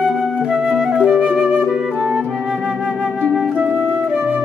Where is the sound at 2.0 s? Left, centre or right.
Right.